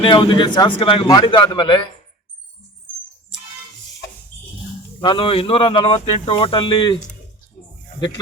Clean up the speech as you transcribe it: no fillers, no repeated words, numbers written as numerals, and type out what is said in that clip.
ಅವಧಿಗೆ ಶಾಸಕನಾಗಿ ಮಾಡಿದಾದ ಮೇಲೆ ನಾನು 248 ಓಟಲ್ಲಿ.